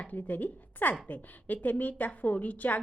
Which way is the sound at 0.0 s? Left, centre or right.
Left.